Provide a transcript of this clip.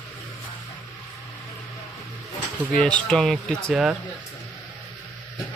খুবই স্ট্রং একটি চেয়ার।